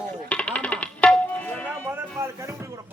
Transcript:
ஆமா. இல்லைன்னா முதல் பால் கருமுடி கொடுப்போம்.